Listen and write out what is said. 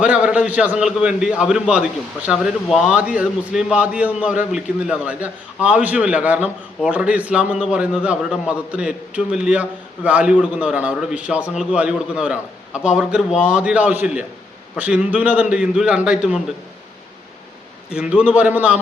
അവരവരുടെ വിശ്വാസങ്ങൾക്ക് വേണ്ടി അവരും വാദിക്കും. പക്ഷെ അവരൊരു വാദി, അത് മുസ്ലിം വാദി എന്നൊന്നും അവരെ വിളിക്കുന്നില്ല എന്നുള്ളത് അതിന്റെ ആവശ്യമില്ല. കാരണം ഓൾറെഡി ഇസ്ലാം എന്ന് പറയുന്നത് അവരുടെ മതത്തിന് ഏറ്റവും വലിയ വാല്യൂ കൊടുക്കുന്നവരാണ്, അവരുടെ വിശ്വാസങ്ങൾക്ക് വാല്യൂ കൊടുക്കുന്നവരാണ്. അപ്പോൾ അവർക്കൊരു വാദിയുടെ ആവശ്യമില്ല. പക്ഷെ ഹിന്ദുവിനതുണ്ട്. ഹിന്ദു രണ്ട് ഐറ്റമുണ്ട്. ഹിന്ദു എന്ന് പറയുമ്പോൾ.